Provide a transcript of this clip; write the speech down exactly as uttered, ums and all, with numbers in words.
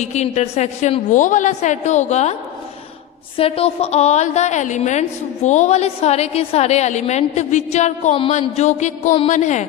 की इंटरसेक्शन वो वाला सेट होगा, set of all the elements, वो वाले सारे के सारे element which are common, जो कि कॉमन है।